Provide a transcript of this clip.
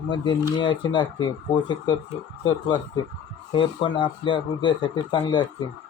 मध्ये नियासिन असते, पोषक तत्व असते. हे पण आपल्या हृदयासाठी चांगले असते.